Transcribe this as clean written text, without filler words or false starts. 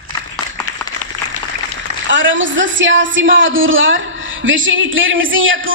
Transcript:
Aramızda siyasi mağdurlar ve şehitlerimizin yakın.